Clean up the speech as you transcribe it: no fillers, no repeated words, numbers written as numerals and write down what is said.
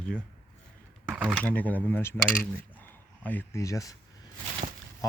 Diyor. Orijinal Legolar. Bunları şimdi ayıklayacağız.